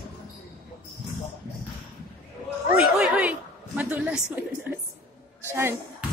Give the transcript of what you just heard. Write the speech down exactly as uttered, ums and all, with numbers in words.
Uy, uy, uy! Madulas, madulas. Shan.